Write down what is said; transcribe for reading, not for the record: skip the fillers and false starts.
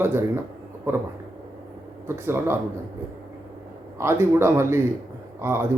జరిగిన పొరపాటు, తొక్కిసలాటలో 6 చనిపోయారు. అది కూడా మళ్ళీ అది.